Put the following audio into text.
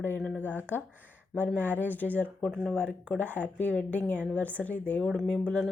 గాక. మరి marriage day జరుపుకుంటున్న వారికి కూడా happy wedding anniversary. దేవుడు మిమ్మలను.